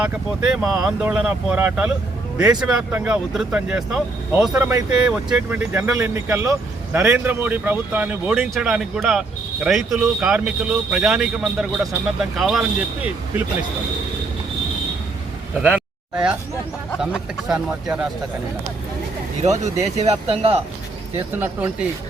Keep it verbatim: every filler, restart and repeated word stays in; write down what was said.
కాకపోతే మా ఆందోళన పోరాటాలు దేశవ్యాప్తంగా ఉధృతం చేస్తాం. అవసరమైతే వచ్చేటువంటి జనరల్ ఎన్నికల్లో నరేంద్ర మోడీ ప్రభుత్వాన్ని ఓడించడానికి కూడా రైతులు, కార్మికులు, ప్రజానీకం అందరూ కూడా సన్నద్ధం కావాలని చెప్పి పిలుపునిస్తాం. ప్రధాన సంయుక్త కిసాన్ మోర్చా రాష్ట్ర కన్వీనర్. ఈరోజు దేశవ్యాప్తంగా చేస్తున్నటువంటి